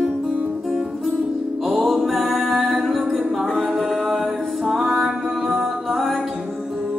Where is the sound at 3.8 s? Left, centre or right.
Centre.